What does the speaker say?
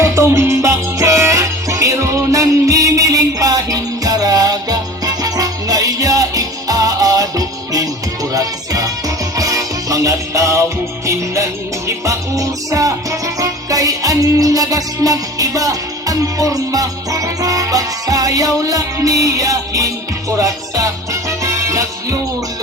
Tumba, pero nanmimiling pa hin daraga, nga iya ig-aado hin kuratsa. Mga tawo in nanhipausa, kay an lagas nag-iba an porma. Pagsayaw la niya hin kuratsa, nagluluyo